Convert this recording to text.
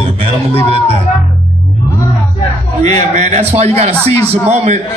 Man. I'm gonna leave it at that. Yeah, man, that's why you gotta seize the moment.